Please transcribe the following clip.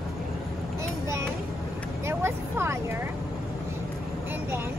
And then there was fire. And then